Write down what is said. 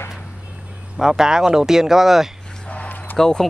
Báo cá con đầu tiên các bác ơi. Câu không.